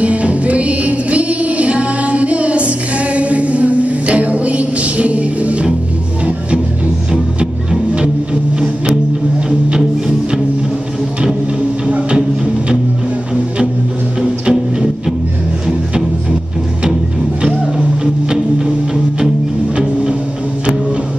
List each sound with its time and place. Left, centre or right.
0.0 s music: right
9.8 s music: centre
14.2 s music: right
17.4 s music: right